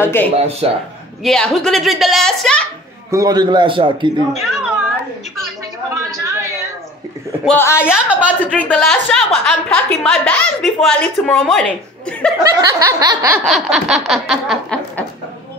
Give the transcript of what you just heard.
Okay. The last shot. Yeah, who's gonna drink the last shot? Who's gonna drink the last shot, Keithy? You are. You better take it for my Giants. Well, I am about to drink the last shot while I'm packing my bags before I leave tomorrow morning.